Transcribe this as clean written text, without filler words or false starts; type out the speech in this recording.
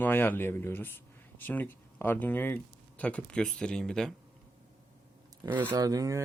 Ayarlayabiliyoruz. Şimdi Arduino'yu takıp göstereyim bir de. Evet, Arduino'yu.